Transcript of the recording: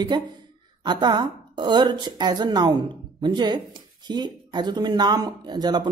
ठीक आहे. आता अर्ज as a noun म्हणजे ही ॲज अ तुम्ही नाम ज्याला आपण.